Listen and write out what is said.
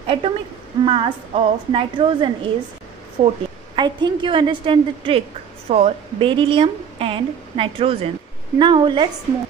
Atomic mass of nitrogen is 14. I think you understand the trick for beryllium and nitrogen. Now let's move.